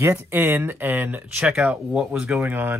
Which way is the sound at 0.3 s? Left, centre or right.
Right.